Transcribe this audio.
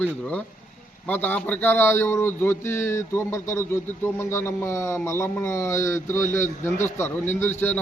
ಇದ್ರು. ಮತ್ತು ಆ ಪ್ರಕಾರ ಇವರು ಜ್ಯೋತಿ ತೊಗೊಂಬರ್ತಾರೆ. ಜ್ಯೋತಿ ತೊಗೊಂಬಂದ ನಮ್ಮ ಮಲ್ಲಮ್ಮನ ಇದರಲ್ಲಿ ನಿಂದಿರ್ತಾರೆ. ನಿಂದಿರಿಸಿ.